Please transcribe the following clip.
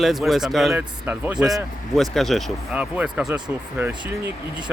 WSK Mielec nadwozie, WSK Rzeszów. A WSK Rzeszów silnik i dzisiaj.